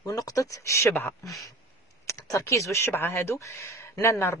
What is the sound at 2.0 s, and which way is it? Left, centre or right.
Speech, left.